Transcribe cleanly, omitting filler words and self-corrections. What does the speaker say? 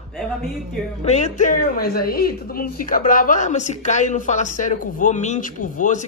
Leva meio termo. Meio termo, mas aí todo mundo fica bravo. Ah, mas se cai e não fala sério com o vô, mente pro vô, se